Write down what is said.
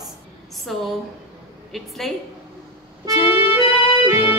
So it's like.